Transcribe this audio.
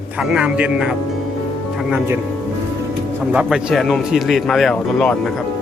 ถังน้ำเย็นนะครับ ถังน้ำเย็น สำหรับไว้แช่นมที่รีดมาแล้วร้อนๆนะครับ